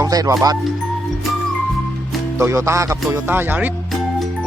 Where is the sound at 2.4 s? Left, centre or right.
Right.